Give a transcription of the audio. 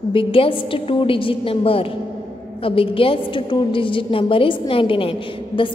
Biggest two digit number. A biggest two digit number is 99. The